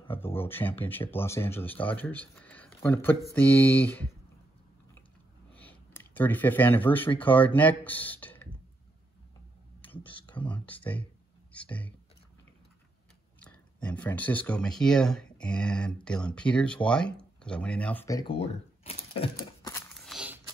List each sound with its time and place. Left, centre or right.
0.2 s speech: centre
5.5 s a sound: centre
7.2 s speech: centre
10.0 s speech: centre
10.6 s speech: centre
13.4 s speech: centre; by 19.3 s left
20.0 s a sound: centre